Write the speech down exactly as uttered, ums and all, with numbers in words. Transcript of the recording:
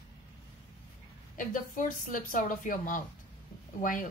If the food slips out of your mouth while